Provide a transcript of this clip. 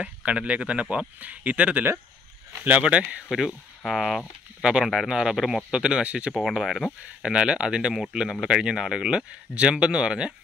കണ്ടന്റിലേക്ക് തന്നെ പോകാം. ഇത്തരത്തിൽ ലവിടെ ഒരു റബ്ബറുണ്ടായിരുന്നു. ആ റബ്ബർ മൊത്തത്തിൽ നശിച്ച് പോകേണ്ടതായിരുന്നു. എന്നാൽ അതിന്റെ മൂട്ടിൽ നമ്മൾ കഴിഞ്ഞ നാളുകളിൽ ജമ്പെന്ന് പറഞ്ഞ്